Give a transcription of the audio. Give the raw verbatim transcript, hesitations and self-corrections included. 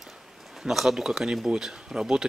На ходу, как они будут работать.